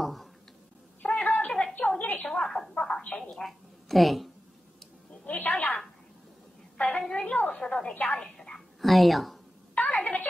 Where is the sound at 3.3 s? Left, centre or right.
Centre.